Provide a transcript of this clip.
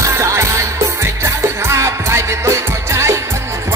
ចាយ ហើយចាំថាផ្លែគេលុយឲ្យចាយមិន។